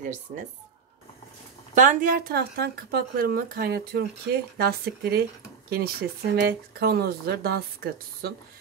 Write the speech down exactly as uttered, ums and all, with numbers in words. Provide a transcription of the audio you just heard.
Ben diğer taraftan kapaklarımı kaynatıyorum ki lastikleri genişlesin ve kavanozları daha sıkı tutsun.